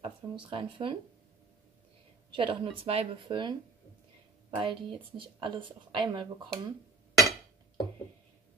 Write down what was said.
Apfelmus reinfüllen. Ich werde auch nur zwei befüllen, weil die jetzt nicht alles auf einmal bekommen.